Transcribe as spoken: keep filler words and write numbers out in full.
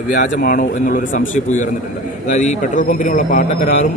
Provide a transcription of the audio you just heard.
വ്യാജമാണോ എന്നുള്ളൊരു സംശയം ഉയർന്നിട്ടുണ്ട്. അതായത് ഈ പെട്രോൾ പമ്പിനുള്ള പാട്ടക്കരാറും.